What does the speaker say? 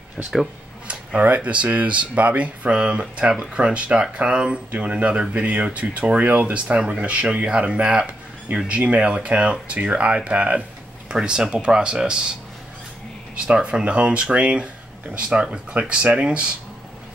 Let's go. All right, this is Bobby from tabletcrunch.com doing another video tutorial. This time we're going to show you how to map your Gmail account to your iPad. Pretty simple process. Start from the home screen. I'm going to start with click settings.